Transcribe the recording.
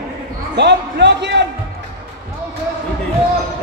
Komm, blockieren!